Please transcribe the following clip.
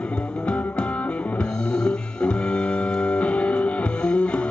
(no speech)